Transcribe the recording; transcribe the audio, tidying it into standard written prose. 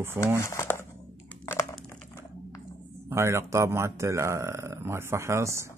تشوفون هاي الأقطاب مالت مال الفحص.